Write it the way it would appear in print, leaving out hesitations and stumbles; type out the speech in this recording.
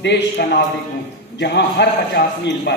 देश का नागरिक हूँ, जहां हर 50 मील पर।